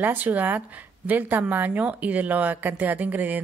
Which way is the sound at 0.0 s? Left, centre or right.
Right.